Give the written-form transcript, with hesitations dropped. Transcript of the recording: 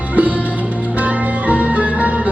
(no speech)